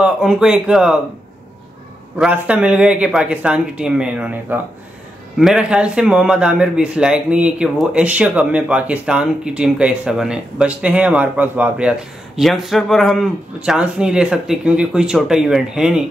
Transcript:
उनको एक रास्ता मिल गया कि पाकिस्तान की टीम में इन्होंने कहा। मेरे ख्याल से मोहम्मद आमिर भी इस लायक नहीं है कि वो एशिया कप में पाकिस्तान की टीम का हिस्सा बने। बचते हैं हमारे पास वहाब रियाज। यंगस्टर पर हम चांस नहीं ले सकते क्योंकि कोई छोटा इवेंट है नहीं।